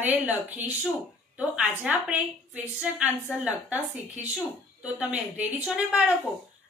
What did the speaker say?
લખીશું. તો આજે આપણે ક્વેશ્ચન આન્સર લખતા શીખીશું. તો તમે રેડી છો ને બાળકો?